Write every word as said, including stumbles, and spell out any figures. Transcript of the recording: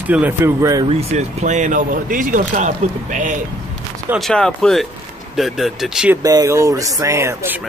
Still in fifth grade recess playing over her. Then she gonna try to put the bag. She gonna try to put the, the, the chip bag over the sandwich, man.